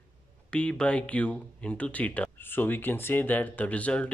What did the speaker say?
P by Q into theta. So we can say that the result